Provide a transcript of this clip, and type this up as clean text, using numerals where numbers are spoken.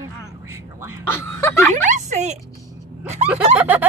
Did you just say?